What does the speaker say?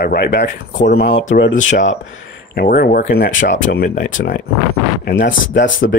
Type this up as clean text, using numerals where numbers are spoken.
Right back a quarter mile up the road to the shop, and we're going to work in that shop till midnight tonight. And that's the big.